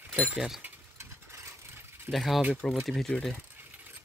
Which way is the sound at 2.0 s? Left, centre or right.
Centre.